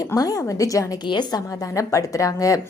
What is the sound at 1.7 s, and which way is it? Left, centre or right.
Speech, left.